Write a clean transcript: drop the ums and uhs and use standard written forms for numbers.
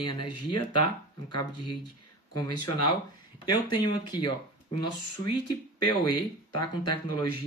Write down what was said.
Energia, tá? É um cabo de rede convencional. Eu tenho aqui, ó, o nosso switch PoE, tá? Com tecnologia.